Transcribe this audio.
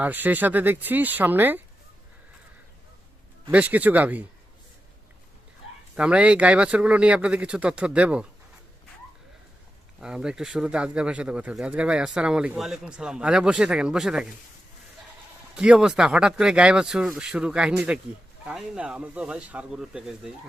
আর সেই সাথে দেখছি সামনে বেশ কিছু গাভী। তো আমরা এই গাই বাছুরগুলো নিয়ে আপনাদের কিছু তথ্য দেব। আমরা একটু শুরুতে আজগার ভাইয়ের সাথে কথা বলি। আজগার ভাই, আসসালামু আলাইকুম। ওয়ালাইকুম সালাম ভাই। আচ্ছা, বসে থাকেন, বসে থাকেন। কি অবস্থা, হঠাৎ করে গাই বাছুর শুরু, কাহিনীটা কি? কাহিনী না, আমরা তো ভাই সার গরুর প্যাকেজ দেই।